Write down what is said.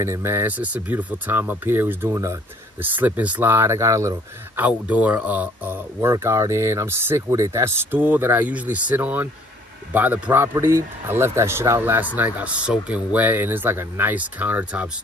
Minute, man. It's a beautiful time up here. We was doing the slip and slide. I got a little outdoor workout in. I'm sick with it. That stool that I usually sit on by the property, I left that shit out last night. Got soaking wet, and it's like a nice countertop.